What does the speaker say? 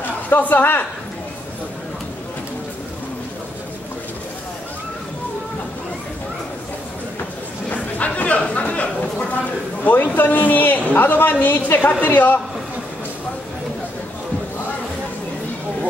1つ半。ポイント22、アドバン21で勝ってるよ。